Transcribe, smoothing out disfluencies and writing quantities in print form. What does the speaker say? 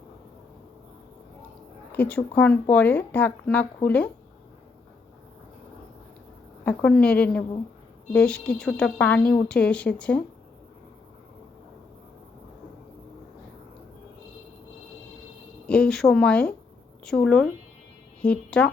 কিছুক্ষণ পরে ঢাকনা খুলে এখন নেড়ে নেব। বেশ কিছুটা পানি উঠে এসেছে। এই সময়ে চুলোর হিটটা